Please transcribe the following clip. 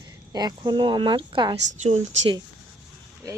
এখনও আমার কাজ চলছে।